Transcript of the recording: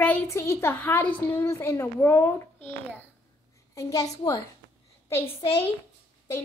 Ready to eat the hottest noodles in the world? Yeah. And guess what? They say they